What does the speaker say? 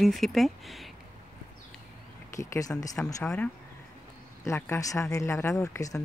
Príncipe, aquí que es donde estamos ahora, la Casa del Labrador, que es donde